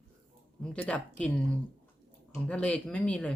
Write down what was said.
มันจะดับกลิ่นของทะเลจะไม่มีเลย